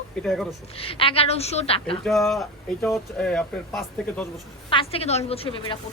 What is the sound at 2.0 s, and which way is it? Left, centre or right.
Speech, centre.